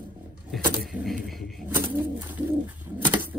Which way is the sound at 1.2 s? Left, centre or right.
Centre.